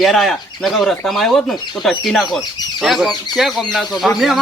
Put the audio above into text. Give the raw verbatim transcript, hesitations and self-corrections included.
ઘેર આયા, નકર રસ્તામાં આવ્યો હોત ને તો ટચકી નાખોત. ક્યાં કોમ- ક્યાં કોમના છો? અમે.